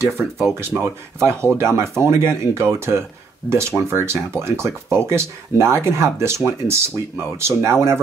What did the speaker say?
different focus mode. If I hold down my phone again and go to this one, for example, and click focus, now I can have this one in sleep mode. So now whenever